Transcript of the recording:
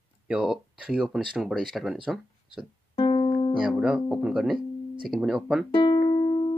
यो 3 open स्ट्रिङबाट start गर्नेछौँ। सो यहाँबाट open गर्ने, सेकेन्ड पनि ओपन।